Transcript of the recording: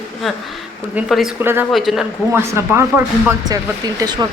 হ্যাঁ, কুড়ি দিন পর স্কুলে যাবো, ওই জন্য আর ঘুম আসছে না, বারবার ঘুম ভাঙছে। একবার 3টের সময়।